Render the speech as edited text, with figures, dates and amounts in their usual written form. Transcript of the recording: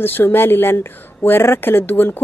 Somaliland weeraro kala duwan ku.